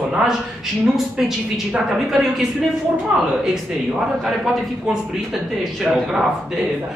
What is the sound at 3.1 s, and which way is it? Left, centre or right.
Speech, centre.